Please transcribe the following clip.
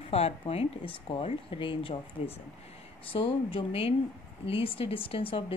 Far point is called range of vision. So जो main least distance of